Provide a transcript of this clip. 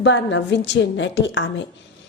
నవ్వించే నటి ఆమె.